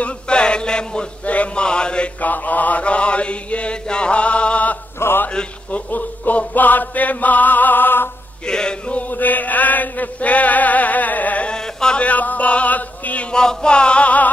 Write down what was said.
पहले मुझसे मारे का आराइए जहां था इश्क उसको फातिमा के नूर ऐन से। अरे अब्बास की वफा।